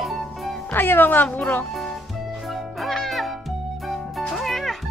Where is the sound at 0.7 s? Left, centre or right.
Left.